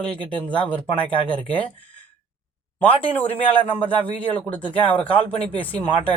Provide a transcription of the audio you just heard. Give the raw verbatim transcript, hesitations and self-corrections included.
கிட்ட இருந்து தான் விற்பனைக்காக இருக்குது. மாட்டின் உரிமையாளர் நம்பர் தான் வீடியோவில் கொடுத்துருக்கேன். அவரை கால் பண்ணி பேசி மாட்டை.